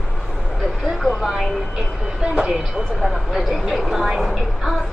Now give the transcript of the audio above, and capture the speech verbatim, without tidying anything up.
The Circle Line is suspended. The District Line is part.